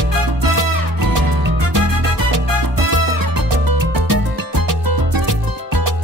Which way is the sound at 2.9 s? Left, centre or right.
Right.